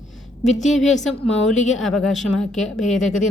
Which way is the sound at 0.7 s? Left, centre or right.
Centre.